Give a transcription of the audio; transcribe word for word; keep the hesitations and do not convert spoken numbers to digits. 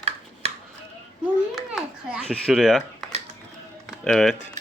Bunu ne koyar? Şu şuraya. Evet.